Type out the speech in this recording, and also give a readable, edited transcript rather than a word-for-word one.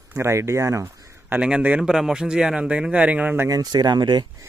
Ride ചെയ്യാനോ അല്ലെങ്കിൽ എന്തെങ്കിലും പ്രൊമോഷൻ ചെയ്യാനോ എന്തെങ്കിലും കാര്യങ്ങളുണ്ടെങ്കിൽ ഇൻസ്റ്റഗ്രാമിൽ.